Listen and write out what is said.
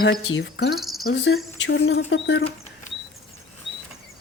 Заготівка з чорного паперу.